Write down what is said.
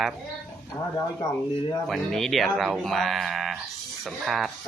บ เดี๋ยวเอากล่องดีนะครับ วันนี้เดี๋ยวเรามาสัมภาษณ์